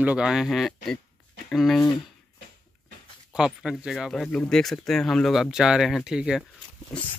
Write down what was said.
लोग आए हैं एक नई खौफनाक जगह पर। आप लोग देख सकते हैं हम लोग अब जा रहे हैं, ठीक है। उस।